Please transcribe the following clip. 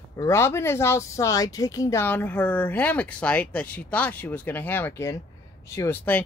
Robin is outside taking down her hammock site that she thought she was going to hammock in. She was thankful.